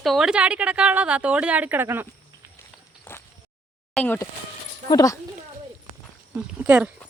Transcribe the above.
തോട് ചാടി കിടക്കാനുള്ളതാ, തോട് ചാടി കിടക്കണം. ഇങ്ങോട്ട് ഇങ്ങോട്ട് വാ. കേറ്.